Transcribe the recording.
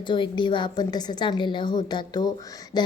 जो एक दिवा आपण तसाच आणलेला होता तो.